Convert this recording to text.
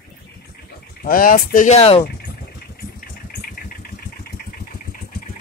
আসতে যাও।